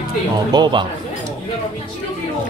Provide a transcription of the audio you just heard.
먹어봐.